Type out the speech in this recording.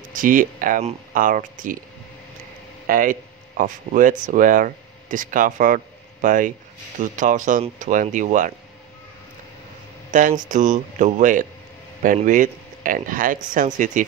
GMRT, 8 of which were discovered by 2021. Thanks to the wide bandwidth and high sensitivity